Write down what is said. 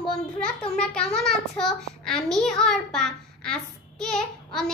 বন্ধুরা, তোমরা কেমন আছো? আমি অর্পা। আজকে অনেক।